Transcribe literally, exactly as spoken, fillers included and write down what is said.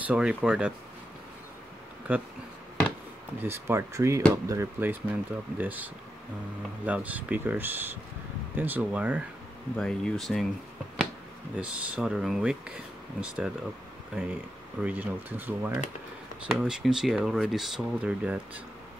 Sorry for that cut. This is part three of the replacement of this uh, loudspeakers tinsel wire by using this soldering wick instead of a original tinsel wire. So as you can see, I already soldered that.